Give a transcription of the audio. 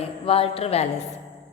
Walter Wallace.